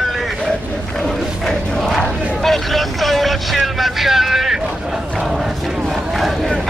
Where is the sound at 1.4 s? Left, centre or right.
Centre.